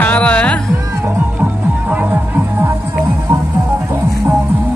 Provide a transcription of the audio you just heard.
आ रहा है।